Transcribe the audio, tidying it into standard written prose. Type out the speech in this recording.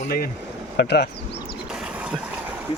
పట్రా.